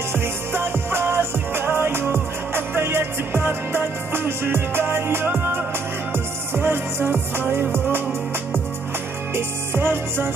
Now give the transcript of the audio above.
Жизнь так прожигаю, это я тебя так выжигаю. Из сердца своего, из сердца.